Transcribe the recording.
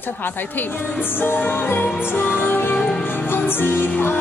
出下體添。